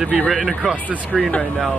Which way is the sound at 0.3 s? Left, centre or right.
Centre.